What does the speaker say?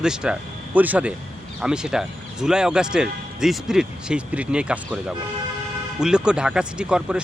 উপদেষ্টা পরিষদে আমি সেটা জুলাই অগাস্টের যে স্পিরিট, সেই স্পিরিট নিয়ে কাজ করে যাব। উল্লেখ্য, ঢাকা সিটি কর্পোরেশন।